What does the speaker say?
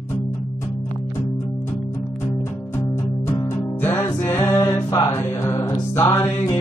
Desert fire starting.